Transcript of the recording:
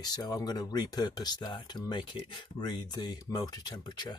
So I'm going to repurpose that and make it read the motor temperature.